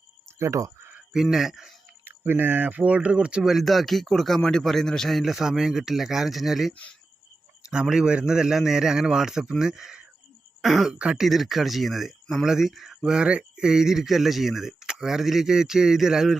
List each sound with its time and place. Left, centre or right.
0.3 s a sound: right
1.1 s speech: centre
2.0 s speech: right; by 3.5 s centre
3.5 s a man's voice: centre
11.3 s speech: centre